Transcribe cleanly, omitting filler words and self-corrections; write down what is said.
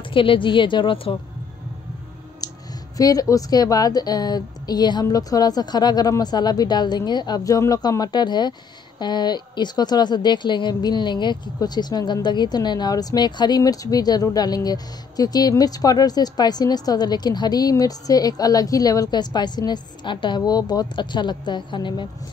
के लिए ये ज़रूरत हो। फिर उसके बाद ये हम लोग थोड़ा सा खड़ा गरम मसाला भी डाल देंगे। अब जो हम लोग का मटर है इसको थोड़ा सा देख लेंगे, बीन लेंगे कि कुछ इसमें गंदगी तो नहीं ना। और इसमें एक हरी मिर्च भी ज़रूर डालेंगे, क्योंकि मिर्च पाउडर से स्पाइसीनेस तो आता है, लेकिन हरी मिर्च से एक अलग ही लेवल का स्पाइसीनेस आता है, वो बहुत अच्छा लगता है खाने में।